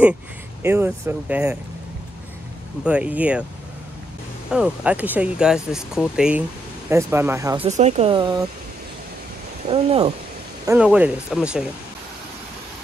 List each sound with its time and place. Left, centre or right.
0.6 s speech: centre
2.8 s speech: centre
4.5 s speech: centre
7.6 s speech: right
9.7 s speech: right
10.6 s speech: centre